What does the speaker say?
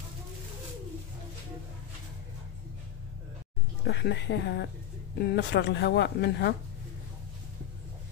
راح نحيها، نفرغ الهواء منها.